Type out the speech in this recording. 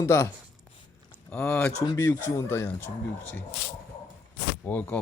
온다. 아, 좀비 육지 온다, 야. 좀비 육지. 먹을 거.